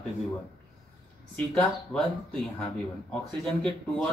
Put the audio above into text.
पे भी 1, सी का 1 तो यहाँ भी 1, ऑक्सीजन के 2 और।